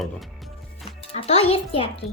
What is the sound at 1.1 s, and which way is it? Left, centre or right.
Speech, left.